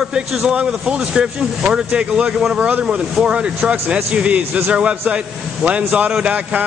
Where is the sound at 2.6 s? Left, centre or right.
Right.